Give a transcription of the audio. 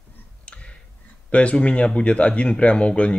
То есть у меня будет один прямоугольник.